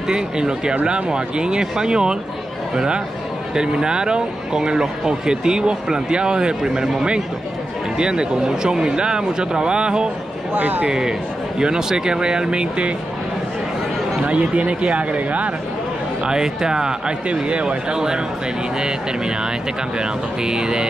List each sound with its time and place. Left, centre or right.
0.1 s speech: centre
10.5 s speech: right
10.9 s speech: centre
14.2 s speech: right
16.3 s speech: centre
17.3 s speech: right
17.9 s speech: centre
20.0 s speech: centre